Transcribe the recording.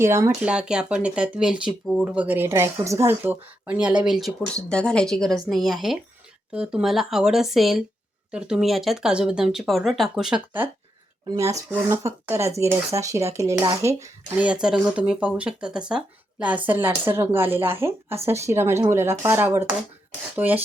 शिरा म्हटला की आपण त्यात वेलची पूड वगैरे ड्रायफ्रूट्स घालतो, पण याला वेलची पूडसुद्धा घालायची गरज नाही आहे. तर तुम्हाला आवड असेल तर तुम्ही याच्यात काजू बदामची पावडर टाकू शकतात, पण मी आज पूर्ण फक्त राजगिऱ्याचा शिरा केलेला आहे आणि याचा रंग तुम्ही पाहू शकता, तसा लालसर लालसर रंग आलेला आहे. असा शिरा माझ्या मुलाला फार आवडतो. तो या.